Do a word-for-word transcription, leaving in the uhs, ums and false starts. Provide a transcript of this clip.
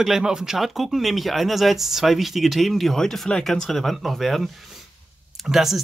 Gleich mal auf den Chart gucken, nämlich einerseits zwei wichtige Themen, die heute vielleicht ganz relevant noch werden. Das ist